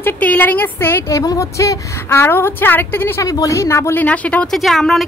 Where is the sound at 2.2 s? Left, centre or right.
Left.